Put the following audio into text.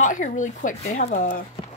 Out here really quick, they have a